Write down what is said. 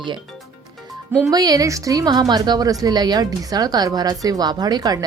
Mumbai NH 3 महामार्गावर असलेल्या या ढिसाळ कारभाराचे वाभाडे काढण्यात.